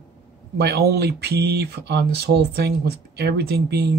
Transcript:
My only peeve on this whole thing, with everything being